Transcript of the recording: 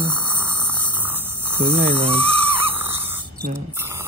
Hướng này là.